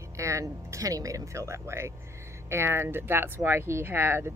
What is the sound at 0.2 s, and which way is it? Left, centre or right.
Speech, right.